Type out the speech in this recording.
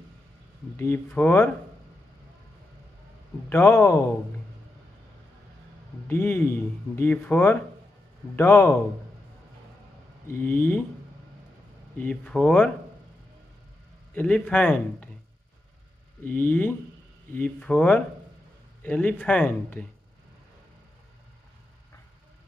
D for dog. D, D for dog. E, E for elephant. E, E for elephant.